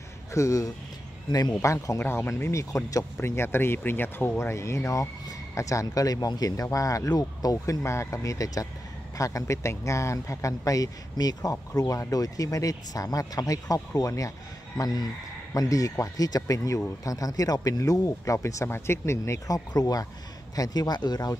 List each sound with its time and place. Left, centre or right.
0.3 s speech: left
1.3 s speech: left
3.2 s speech: left
7.6 s speech: left
14.8 s speech: left